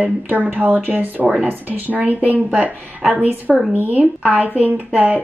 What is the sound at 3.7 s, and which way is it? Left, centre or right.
Speech, right.